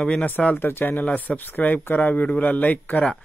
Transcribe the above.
नवीन असाल तर चॅनलला सबस्क्राईब करा, व्हिडिओला लाईक करा.